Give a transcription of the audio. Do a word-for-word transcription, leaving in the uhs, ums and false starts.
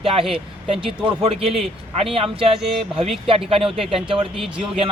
आहे त्यांची तोडफोड केली आणि आमच्या जे भाविक त्या ठिकाणी होते त्यांच्यावरती जीव घेणार.